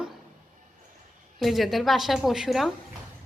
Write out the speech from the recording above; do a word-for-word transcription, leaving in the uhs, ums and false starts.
নিজেদের বাসায় পশুরা।